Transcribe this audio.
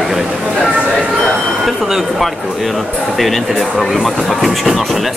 Gerai. Ir tada jokių parkių. Ir tik tai vienintelė problema, kad tokia biškį nuošalesnė.